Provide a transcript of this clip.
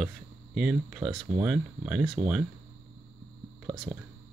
Of n plus 1 minus 1 plus 1.